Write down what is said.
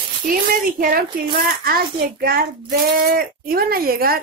Y me dijeron que iban a llegar.